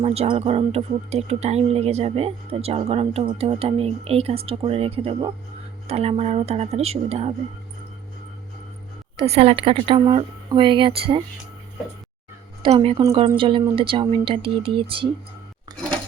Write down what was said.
আমার জল গরমটা ফুটতে একটু টাইম লেগে যাবে, তো জল গরমটা হতে হতে আমি এই কাজটা করে রেখে দেবো, তাহলে আমার আরও তাড়াতাড়ি সুবিধা হবে। তো স্যালাড কাটাটা আমার হয়ে গেছে। তো আমি এখন গরম জলের মধ্যে চাউমিনটা দিয়ে দিয়েছি।